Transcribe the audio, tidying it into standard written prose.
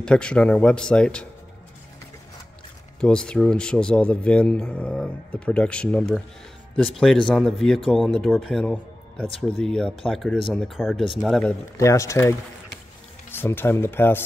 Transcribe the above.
Pictured on our website. Goes through and shows all the VIN, the production number. This plate is on the vehicle on the door panel. That's where the placard is on the car. Does not have a dash tag. Sometime in the past,